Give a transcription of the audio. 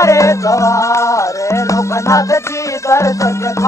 रे द्वार, रुघनाथ जी दर्श।